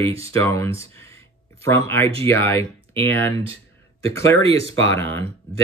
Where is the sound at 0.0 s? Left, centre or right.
Right.